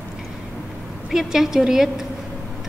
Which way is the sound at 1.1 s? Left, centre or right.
Centre.